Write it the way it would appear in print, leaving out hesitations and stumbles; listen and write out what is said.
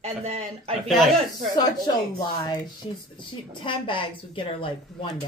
And then I'd be good for a such a lie. She 10 bags would get her like one day.